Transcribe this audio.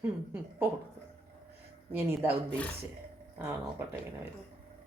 ഞാൻ ഇതാ ഉദ്ദേശിച്ചത്. ആ, നോക്കട്ടെ എങ്ങനെ വരും.